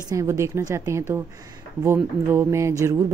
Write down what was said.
हैं वो देखना चाहते हैं तो वो मैं ज़रूर।